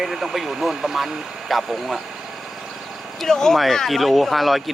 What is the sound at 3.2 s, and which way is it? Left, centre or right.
Speech, centre.